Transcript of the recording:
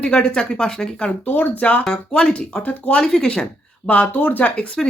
গার্ডের চাকরি পাস নাকি, কারণ তোর যা কোয়ালিটি অর্থাৎ কোয়ালিফিকেশন বা তোর যা এক্সপিরিয়েন্স।